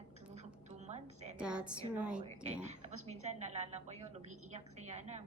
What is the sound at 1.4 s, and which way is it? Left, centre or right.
Speech, centre.